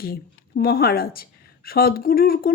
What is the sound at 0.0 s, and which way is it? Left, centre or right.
Speech, left.